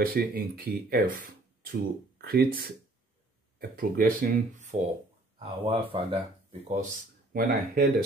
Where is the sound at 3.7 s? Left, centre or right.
Right.